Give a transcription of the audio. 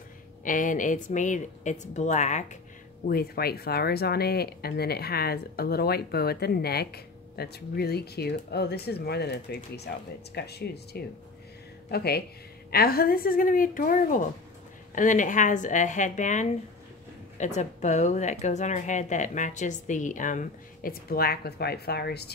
And it's black with white flowers on it. And then it has a little white bow at the neck. That's really cute. Oh, this is more than a three-piece outfit. It's got shoes too. Okay. Oh, this is going to be adorable. And then it has a headband. It's a bow that goes on her head that matches the, it's black with white flowers.